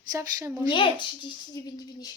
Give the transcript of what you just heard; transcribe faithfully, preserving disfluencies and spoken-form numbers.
Zawsze można. Nie, trzydzieści dziewięć dziewięćdziesiąt.